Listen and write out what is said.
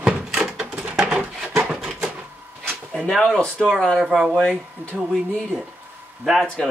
And now it'll store out of our way until we need it. That's going